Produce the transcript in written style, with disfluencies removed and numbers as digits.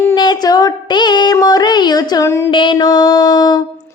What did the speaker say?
చుట్టి మురియుచుండెను.